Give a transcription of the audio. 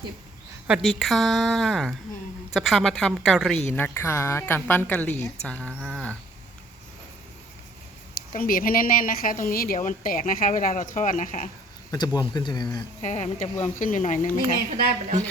สวัสดีค่ะ จะพามาทำกะหรี่นะคะ การปั้นกะหรี่จ้า ต้องบีบให้แน่นๆนะคะ ตรงนี้เดี๋ยวมันแตกนะคะ เวลาเราทอดนะคะ มันจะบวมขึ้นใช่ไหมแม่ ค่ะ มันจะบวมขึ้นอยู่หน่อยนึงนะคะ นี่ไงเขาได้ไปแล้ว.